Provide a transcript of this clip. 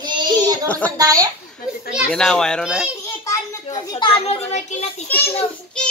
Ano sandaya? Ginawa ron eh. Si Tano di may kilati.